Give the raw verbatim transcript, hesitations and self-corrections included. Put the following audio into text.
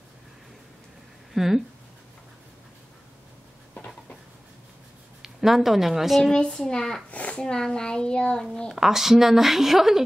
うん？なんてお願いする？レミしな、死なないように。あ、死なないように。